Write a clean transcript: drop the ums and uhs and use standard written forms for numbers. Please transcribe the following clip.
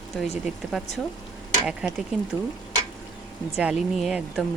তো এই যে দেখতে পাচ্ছ, এক হাতে কিন্তু জালি নিয়ে একদম।